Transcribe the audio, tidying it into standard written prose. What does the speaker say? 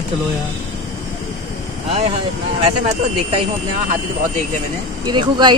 चलो यार। हाय हाय, वैसे मैं तो देखता ही हूँ अपने यहाँ हाथी तो बहुत देख लिया मैंने। ये देखो गाइस।